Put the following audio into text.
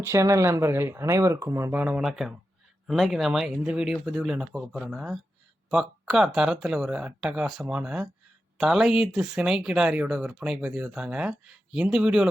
Channel நண்பர்கள் அனைவருக்கும் அன்பான வணக்கம். இன்றைக்கி நாம் இந்த வீடியோ பதிவில் என்ன பார்க்க போகிறோன்னா, பக்கா தரத்தில் ஒரு அட்டகாசமான தலையீத்து சினை கிடாரியோட விற்பனை பதிவு தாங்க இந்த வீடியோவில்.